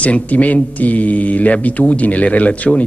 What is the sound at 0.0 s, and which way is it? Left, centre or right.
Speech, left.